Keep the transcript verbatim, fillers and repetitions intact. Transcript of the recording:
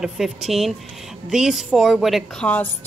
Of fifteen. These four would have cost.